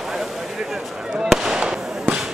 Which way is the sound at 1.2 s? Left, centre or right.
Centre.